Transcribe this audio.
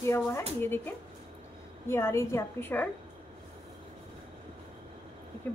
दिया हुआ है। ये देखिए, ये आ रही जी आपकी शर्ट। देखिए।